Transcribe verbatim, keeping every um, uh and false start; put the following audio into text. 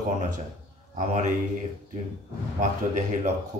কর্ণচায়। আমার এই একটি মাত্র দেহে লক্ষ।